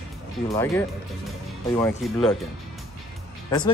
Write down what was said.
You like it? Or you want to keep looking? Let's look.